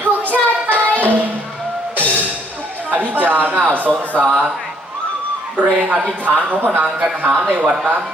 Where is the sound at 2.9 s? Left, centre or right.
Right.